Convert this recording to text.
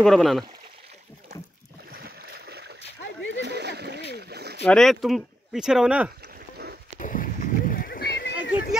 करो बनाना। अरे तुम पीछे रहो ना।